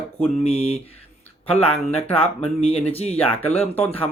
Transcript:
คุณมี พลังนะครับ มันมี energy อยากจะเริ่มต้นทำ